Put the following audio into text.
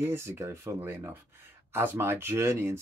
Years ago, funnily enough, as my journey into